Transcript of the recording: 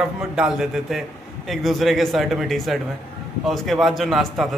में डाल देते थे एक दूसरे के शर्ट में, टी शर्ट में। और उसके बाद जो नाचता था।